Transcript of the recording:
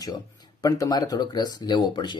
પણ તમારે થોડોક રસ લેવો પડશે.